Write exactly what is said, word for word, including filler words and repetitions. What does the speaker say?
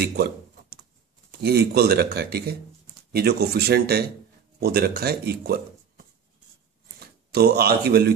Equal, ये equal दे रखा है, ठीक है। ये जो कोफिशिएंट है वो दे रखा है इक्वल, तो आर की वैल्यू।